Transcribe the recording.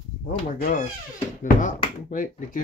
Oh my gosh. Did not make the